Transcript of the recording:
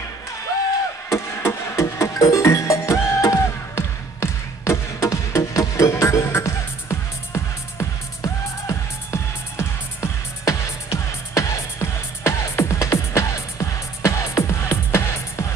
(no speech)